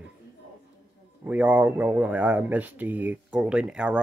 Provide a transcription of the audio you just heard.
We all will miss the golden era.